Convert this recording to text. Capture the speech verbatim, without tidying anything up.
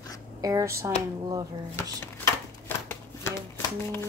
Air sign lovers. Give me